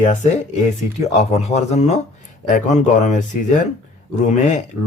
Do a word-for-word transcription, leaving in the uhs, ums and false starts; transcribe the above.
আছে এসিটি অফ হওয়ার জন্য। এখন গরমের সিজন, রুমে।